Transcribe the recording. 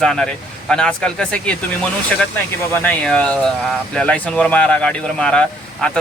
जाणार आहे. आणि आजकाल कसं आहे की तुम्ही म्हणू शकत नाही की बाबा नाही, आपल्या लायसनवर मारा, गाडीवर मारा. आता.